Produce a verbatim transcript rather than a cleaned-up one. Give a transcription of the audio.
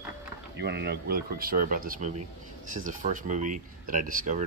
You wanna know a really quick story about this movie? This is the first movie that I discovered.